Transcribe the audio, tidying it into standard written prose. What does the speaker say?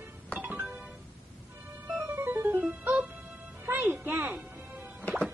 Oops, try again.